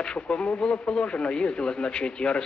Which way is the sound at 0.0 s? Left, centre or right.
Centre.